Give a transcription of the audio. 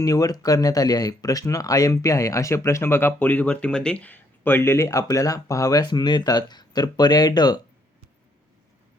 निवड करण्यात आली आहे. प्रश्न IMP आहे. असे प्रश्न बघा पोलीस भरतीमध्ये पडलेले आपल्याला पाहावयास मिळतात. तर पर्याय ड.